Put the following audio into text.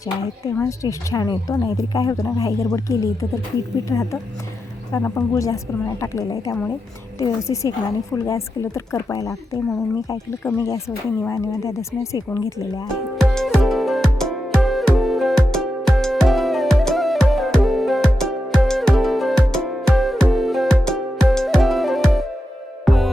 आहेत, तेव्हाच टेस्ट छान येतो. नाहीतरी काय होतं ना, घाई गडबड केली तर पीठ पीठ राहतं, कारण आपण गूळ जास्त प्रमाणात टाकलेलं आहे, त्यामुळे ते व्यवस्थित शेकणार आणि फुल गॅस केलं तर करपायला लागते. म्हणून मी काय केलं, कमी गॅसवरती निवांत निवांत त्या दसम्या सेकून घेतलेल्या आहेत.